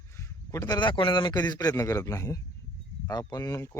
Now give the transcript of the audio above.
कुठेतरी दाखवण्याचा मी कधीच प्रयत्न करत नाही. आपण.